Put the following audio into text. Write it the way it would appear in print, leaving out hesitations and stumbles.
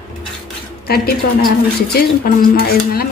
கட்டி போட ஆரம்பிச்சிச்சு. இப்போ நம்ம இது நல்லா.